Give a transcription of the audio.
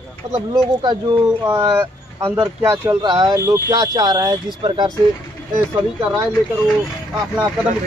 मतलब लोगों का जो अंदर क्या चल रहा है, लोग क्या चाह रहे हैं, जिस प्रकार से सभी का राय लेकर वो अपना कदम।